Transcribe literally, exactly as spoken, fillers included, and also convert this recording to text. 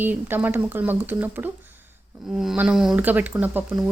ఈ టమాటా ముక్కలు మగ్గుతున్నప్పుడు మనం ఉడకబెట్టుకున్న పప్పును.